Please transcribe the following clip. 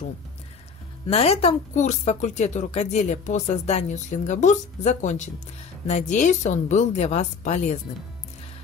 На этом курс факультета рукоделия по созданию слингобус закончен. Надеюсь, он был для вас полезным.